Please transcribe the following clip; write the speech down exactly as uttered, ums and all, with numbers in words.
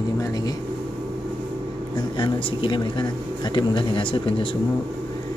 Malih nggih. Nang anu sikile mereka nang adik munggah ning kasur ben sumuk.